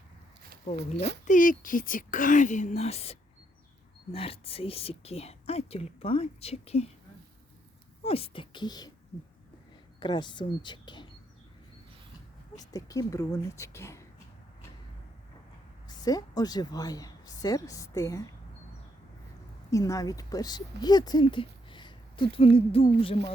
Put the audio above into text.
Погляньте, які цікаві у нас нарцисики, а тюльпанчики. Ось такі красунчики. Ось такі брунички. Все оживає, все росте. І навіть перші гіацинти. Тут вони дуже мало.